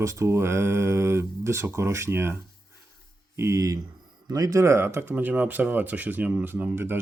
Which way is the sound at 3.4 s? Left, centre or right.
Right.